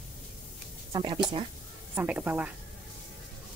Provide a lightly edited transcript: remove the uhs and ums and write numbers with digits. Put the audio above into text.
Sampai habis ya, sampai ke bawah.